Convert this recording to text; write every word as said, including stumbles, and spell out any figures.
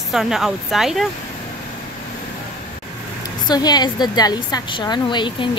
On the outside. So here is the deli section where you can